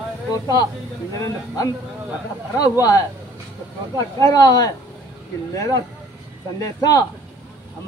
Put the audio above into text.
तोता पिंजरे में बंद भरा हुआ है, तो तोता कह रहा है कि मेरा संदेशा।